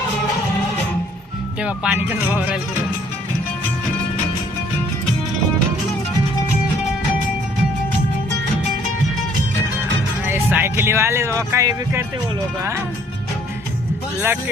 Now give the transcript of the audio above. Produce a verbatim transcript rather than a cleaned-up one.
तेव्हा पाणी कसं वापरायला तुला. सायकलीवाले बाबा काही बी करते बोलो का लक.